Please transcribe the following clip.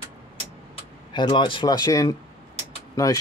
Headlights flashing. No